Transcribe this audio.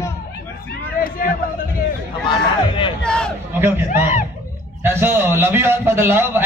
Okay. So love you all for the love.